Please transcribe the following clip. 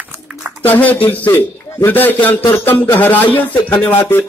तहे दिल से, हृदय के अंतरतम गहराइयों से धन्यवाद देता।